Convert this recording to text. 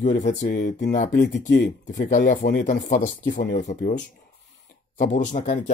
Dourif, έτσι, την απειλητική, τη φρικαλέα φωνή, ήταν φανταστική φωνή ο ηθοποιός. Θα μπορούσε να κάνει και